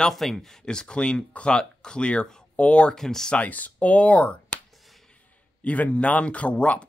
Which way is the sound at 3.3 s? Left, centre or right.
Left.